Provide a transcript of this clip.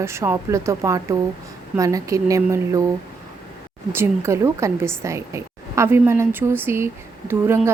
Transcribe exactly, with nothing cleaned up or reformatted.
షాపులతో పాటు మనకి నెమళ్ళు, జింకలు కనిపిస్తాయి. అవి మనం చూసి దూరంగా.